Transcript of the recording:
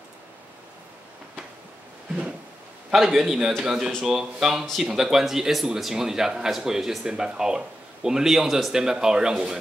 它的原理呢，基本上就是说，当系统在关机 S5的情况底下，它还是会有一些 standby power。我们利用这个 standby power，让我们